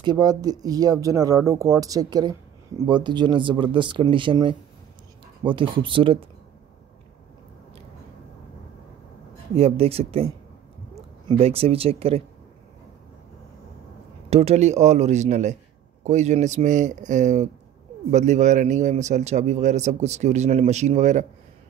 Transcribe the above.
उसके बाद ये आप जो है ना Rado quartz check करें, बहुत ही जो है ना ज़बरदस्त कंडीशन में, बहुत ही खूबसूरत, ये आप देख सकते हैं। बैक से भी चेक करें, totally all original है, कोई जो है इसमें बदली वगैरह नहीं हुआ है, मिसाल चाबी वगैरह सब कुछ इसकी ओरिजिनल है, मशीन वगैरह।